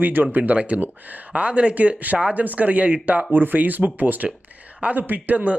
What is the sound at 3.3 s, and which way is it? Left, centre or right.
Speech, right.